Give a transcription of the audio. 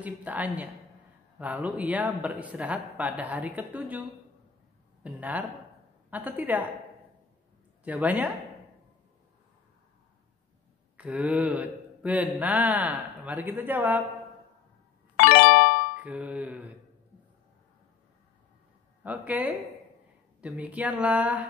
Ciptaannya. Lalu ia beristirahat pada hari ketujuh. Benar atau tidak? Jawabannya? Good. Benar. Mari kita jawab. Good. Oke. Demikianlah.